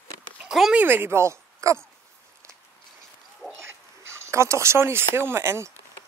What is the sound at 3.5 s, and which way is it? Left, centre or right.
Speech, right.